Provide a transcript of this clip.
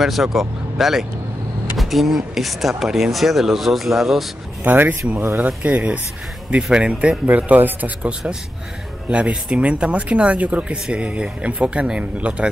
Zoco, dale. Tienen esta apariencia de los dos lados. Padrísimo, de verdad que es diferente ver todas estas cosas. La vestimenta, más que nada yo creo que se enfocan en lo tradicional.